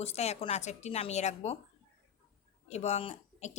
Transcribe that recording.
অবস্থায় এখন আচারটি নামিয়ে রাখবো এবং একটি।